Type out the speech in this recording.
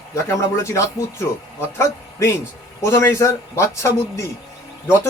যাকে আমরা বলেছি রাজপুত্র অর্থাৎ প্রিন্স। প্রথমেই স্যার বাচ্চা বুদ্ধি, যত।